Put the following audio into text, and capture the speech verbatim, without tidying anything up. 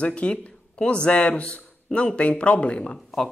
Aqui com zeros, não tem problema, ok?